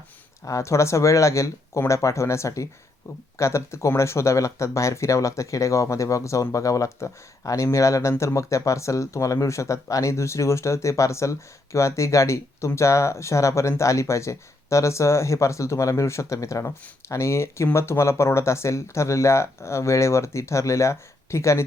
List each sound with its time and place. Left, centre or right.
0.4 s speech: left